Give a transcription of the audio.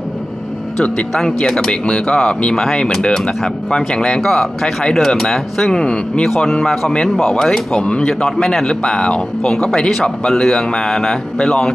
จุดติดตั้งเกียร์กับเบรกมือก็มีมาให้เหมือนเดิมนะครับ ความแข็งแรงก็คล้ายๆเดิมนะ ซึ่งมีคนมาคอมเมนต์บอกว่าเฮ้ยผมยึดน็อตไม่แน่นหรือเปล่า ผมก็ไปที่ช็อปบันเลืองมานะ ไปลอง